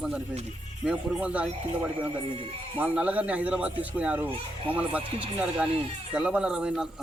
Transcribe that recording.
చనిపోయింది. మేము పురుగు మందు తాగి కింద పడిపోయడం జరిగింది. మా నలుగురిని హైదరాబాద్ తీసుకున్నారు, మమ్మల్ని బతికించుకున్నారు. కానీ తెల్లబల్ల రవీణ.